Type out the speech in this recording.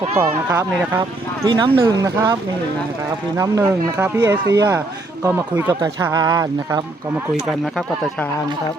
กกอกนะครับนี่นะครับพี่น้ำหนึ่งนะครับนี่นะครับพี่น้ำหนึ่งนะครับพี่เอเชียก็มาคุยกับตาชาญนะครับ ก็มาคุยกันนะครับกับตาชาญนะครับ